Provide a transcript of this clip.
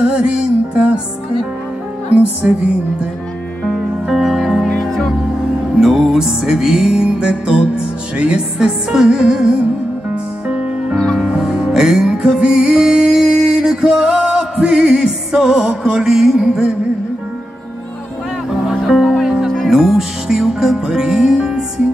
Părintească nu se vinde. Nu se vinde tot ce este sfânt. Încă vin copii s-o colinde. Nu știu că părinții.